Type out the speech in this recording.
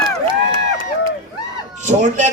सोडल्या.